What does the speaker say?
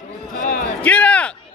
Get up!